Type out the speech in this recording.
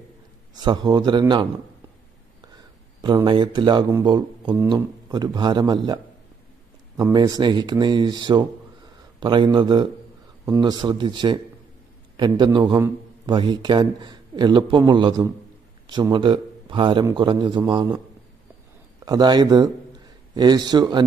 സഹോദരനാണ്. പ്രണയത്തിലാകുമ്പോൾ ഒന്നും ഒരു ഭാരമല്ല. നമ്മെ സ്നേഹിക്കുന്ന ഈശോ പറയുന്നത് ഒന്ന് ശ്രദ്ധിച്ച്, എന്റെ നുകം വഹിക്കാൻ എളുപ്പമുള്ളതും ചുമട് ഭാരം കുറഞ്ഞതുമാണ്. അതായത് യേശു.